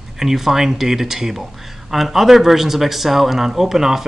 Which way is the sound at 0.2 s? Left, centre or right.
Centre.